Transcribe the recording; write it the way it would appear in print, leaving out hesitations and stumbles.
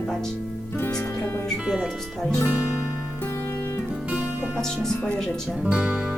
Bać i z którego już wiele dostaliśmy. Popatrz na swoje życie.